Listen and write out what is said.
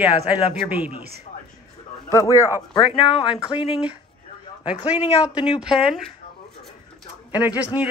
Yes, I love your babies. But right now I'm cleaning out the new pen, and I just need